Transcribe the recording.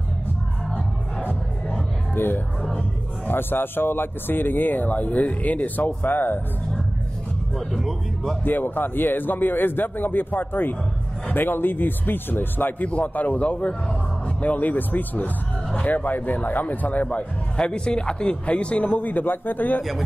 Yeah. I sure like to see it again. Like, it ended so fast. What, the movie? Yeah, Wakanda. Yeah, it's definitely gonna be a part 3. They gonna leave you speechless. Like, people gonna thought it was over. They gonna leave it speechless. Everybody been like, I'm been telling everybody. Have you seen it? I think, have you seen the movie, The Black Panther yet? Yeah, we